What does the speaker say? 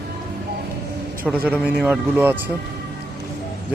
ছোট ছোট মিনি মার্টগুলো আছে।